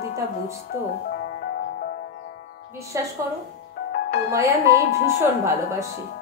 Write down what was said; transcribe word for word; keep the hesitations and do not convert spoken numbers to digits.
তা বুঝতো। বিশ্বাস করো, তোমায় আমি ভীষণ ভালোবাসি।